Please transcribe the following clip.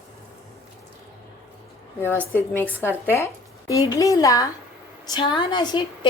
व्यवस्थित मिक्स करते. इडलीला छान अशी.